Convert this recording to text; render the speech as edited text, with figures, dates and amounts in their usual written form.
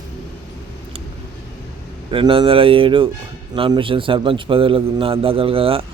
207 nomination sarpanch పదవులకు దాఖలు కాగా.